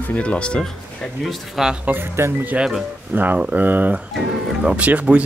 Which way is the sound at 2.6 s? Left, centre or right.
Centre.